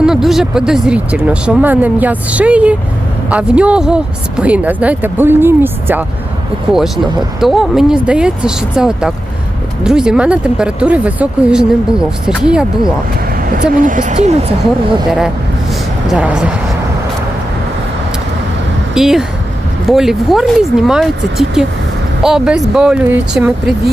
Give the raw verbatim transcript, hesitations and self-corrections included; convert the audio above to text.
Воно дуже подозрительно, що в мене м'яз шиї, а в нього спина, знаєте, больні місця у кожного. То мені здається, що це отак. Друзі, в мене температури високої ж не було, в Сергія була. Оце мені постійно це горло дере, зараза. І болі в горлі знімаються тільки обезболюючими. Привіт.